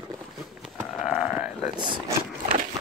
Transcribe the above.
Alright, let's see.